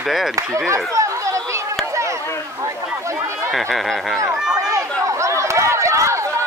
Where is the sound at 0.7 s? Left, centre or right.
Right.